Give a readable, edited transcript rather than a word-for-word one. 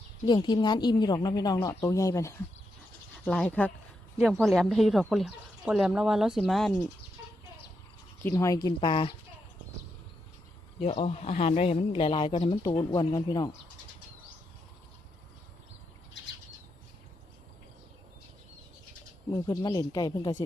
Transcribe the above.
เลี้ยงทีมงานอิ่มอยู่ดอกเนาะพี่น้องเนาะ โตใหญ่ปาน หลายคัก เลี้ยงพ่อแหลมได้อยู่ดอก พ่อแหลมลาวว่าลาวสิมากินหอยกินปลา เดี๋ยวเอาอาหารไว้ให้มันหลายๆ ก่อน ให้มันโตอ้วนๆ ก่อนพี่น้อง มื้อเพิ่นมาเล่นใกล้เพิ่นก็สิ